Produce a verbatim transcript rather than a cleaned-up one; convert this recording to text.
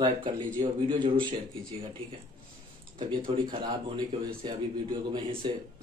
कर लीजिए और वीडियो जरूर शेयर कीजिएगा, ठीक है। तबीयत थोड़ी ख़राब होने की वजह से अभी वीडियो को मैं यहीं से।